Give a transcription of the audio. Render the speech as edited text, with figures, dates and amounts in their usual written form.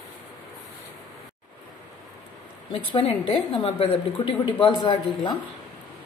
Mix பண்ணிட்டு நம்ம இப்போ இதை இப்படி குட்டி குட்டி பால்ஸ் ஆக்கிக்கலாம்.